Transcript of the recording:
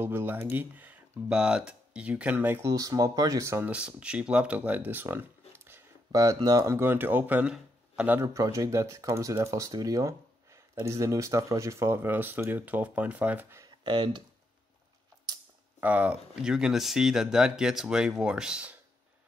Bit laggy, but you can make little small projects on this cheap laptop like this one. But now I'm going to open another project that comes with FL Studio. That is the new stuff project for FL Studio 12.5, and you're gonna see that that gets way worse.